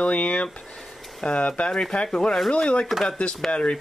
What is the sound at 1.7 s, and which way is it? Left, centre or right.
Speech, left.